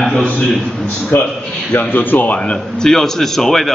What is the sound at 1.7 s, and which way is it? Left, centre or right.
Speech, left.